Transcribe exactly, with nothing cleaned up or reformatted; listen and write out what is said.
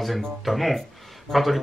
ゼンタのカトリッ